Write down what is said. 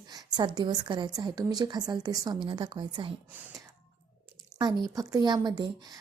7 दिवस करायचं आहे. तुम्ही जे खासाल ते स्वामींना दाखवायचं आहे. आणि फक्त यामध्ये.